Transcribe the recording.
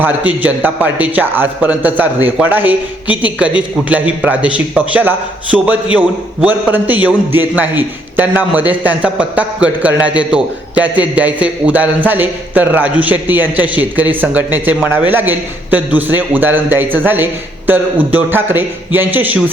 भारतीय जनता पार्टीच्या आजपर्यंतचा रेकॉर्ड आहे की ती कधीच कुठल्याही प्रादेशिक पक्षाला सोबत येऊन वरपर्यंत येऊन देत नाही. त्यांना मध्येच त्यांचा पत्ता कट करण्यात येतो. त्याचे द्यायचे उदाहरण झाले तर राजू शेट्टी यांच्या शेतकरी संघटनेचे म्हणावे लागेल, तर दुसरे उदाहरण द्यायचं झाले तर उद्धव ठाकरे यांचे.